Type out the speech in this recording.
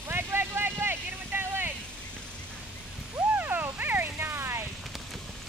Leg, leg, leg, leg. Get him with that leg. Woo, very nice.